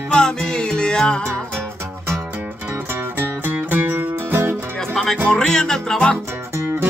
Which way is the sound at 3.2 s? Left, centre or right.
Right.